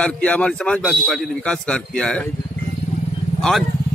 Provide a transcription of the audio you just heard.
किया, हमारी समाजवादी पार्टी ने विकास कार्य किया है। आज।